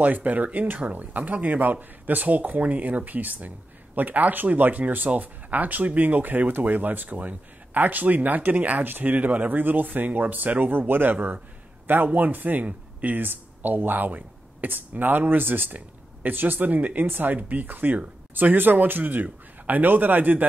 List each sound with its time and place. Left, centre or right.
0.0 s a man's voice: right